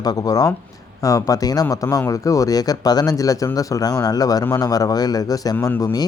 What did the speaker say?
பார்க்க போகிறோம். பார்த்தீங்கன்னா மொத்தமாக உங்களுக்கு ஒரு ஏக்கர் 15 லட்சம் தான் சொல்கிறாங்க. நல்ல வருமானம் வர வகையில் இருக்குது. செம்மண் பூமி.